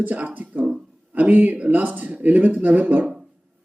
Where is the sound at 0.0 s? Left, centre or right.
Right.